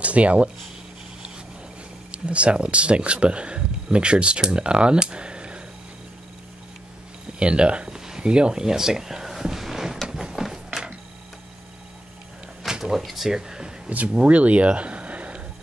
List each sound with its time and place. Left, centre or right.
0.0 s speech: right
2.0 s speech: right
7.3 s a sound: right
12.6 s a sound: centre
13.0 s speech: centre
13.8 s speech: right